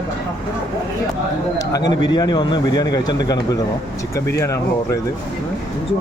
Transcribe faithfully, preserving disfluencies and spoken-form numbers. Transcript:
അങ്ങനെ ബിരിയാണി വന്ന് ബിരിയാണി കഴിച്ചോണ്ടിരിക്കുകയാണ് ഇപ്പോൾ. ചിക്കൻ ബിരിയാണിയാണ് നമ്മൾ ഓർഡർ ചെയ്ത്.